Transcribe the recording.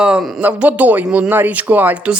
водойму на річку Альту.